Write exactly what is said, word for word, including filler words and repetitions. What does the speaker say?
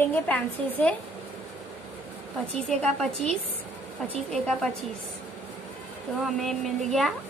लेंगे पेंसिल से, पच्चीस एका पच्चीस, पच्चीस एका पच्चीस, तो हमें मिल गया।